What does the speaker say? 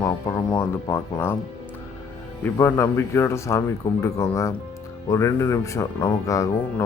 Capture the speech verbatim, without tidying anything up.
அப்புறமா வந்து பார்க்கலாம். இப்போ நம்பிக்கையோட சாமி கும்பிட்டுக்கோங்க. ஒரு ரெண்டு நிமிஷம் நமக்காகவும்.